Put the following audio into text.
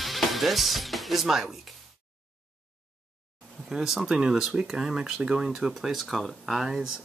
And this is my week. Okay, something new this week. I'm actually going to a place called Eyes